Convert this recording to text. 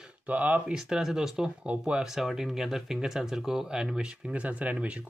तो आप इस तरह से दोस्तों Oppo F17 के अंदर finger sensor animation.